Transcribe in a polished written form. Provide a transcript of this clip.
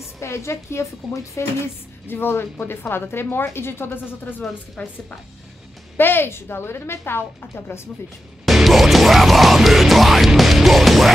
Despede aqui, eu fico muito feliz de poder falar da Tremor e de todas as outras bandas que participaram. Beijo da Loira do Metal, até o próximo vídeo.